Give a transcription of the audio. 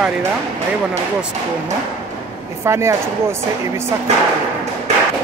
Murayibona rwose ukuntu rifani yacu rwose iba isakaye.